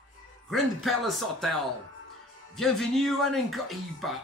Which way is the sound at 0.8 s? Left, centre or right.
Centre.